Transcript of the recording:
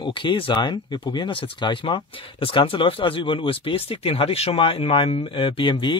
Okay sein. Wir probieren das jetzt gleich mal. Das Ganze läuft also über einen USB-Stick. Den hatte ich schon mal in meinem BMW.